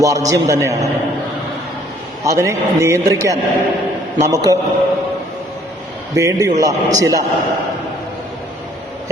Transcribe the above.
വർജ്യം തന്നെയാണ്. അതിനെ നിയന്ത്രിക്കാൻ നമുക്ക് വേണ്ടിയുള്ള ചില.